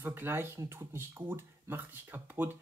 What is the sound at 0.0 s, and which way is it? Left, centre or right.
Speech, right.